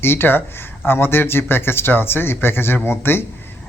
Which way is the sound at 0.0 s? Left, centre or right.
Left.